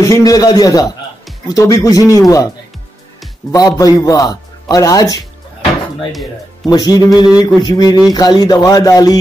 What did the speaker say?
Machine भी लगा दिया था तो भी कुछ नहीं हुआ। वाह भाई वाह। और आज सुनाई दे रहा है, मशीन भी नहीं, कुछ भी नहीं, खाली दवा डाली।